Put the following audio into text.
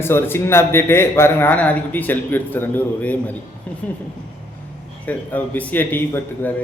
ஒரு சின்ன அப்டேட்டு பாருங்க. நானும் ஆதிக்குட்டி செல்ஃபி எடுத்து ரெண்டு பேரும் ஒரே மாதிரி. சரி, அவர் பிஸியாக டிவி பார்த்துக்கிறாரு.